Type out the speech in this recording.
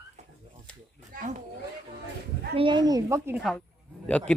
ไม่ใช่นี่บ่กินข้าว เดี๋ยวกิน